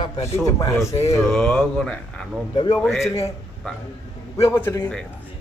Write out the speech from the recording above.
Berarti cuma hasil. Bodo kok nek anu. Tapi apa jenenge? Tak Kuwi apa jenenge?